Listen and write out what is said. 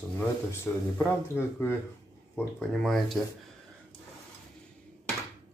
Но это все неправда, как вы понимаете.